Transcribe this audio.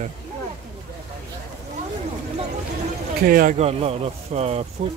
Okay, I got a lot of food.